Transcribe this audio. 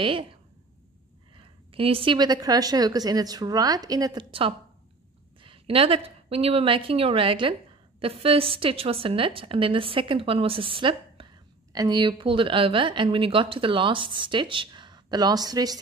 Can you see where the crochet hook is in? It's right in at the top. You know that when you were making your raglan, the first stitch was a knit and then the second one was a slip, and you pulled it over, and when you got to the last stitch, the last three